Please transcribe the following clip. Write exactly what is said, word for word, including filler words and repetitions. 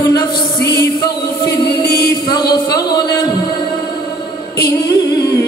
نفسي فاغفر لي فغفر له. إن.